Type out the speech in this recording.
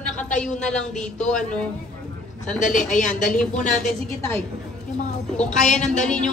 Nakatayo na lang dito, ano. Sandali, ayan, dalhin po natin. Sige tayo. Kung kaya nang dalhin yung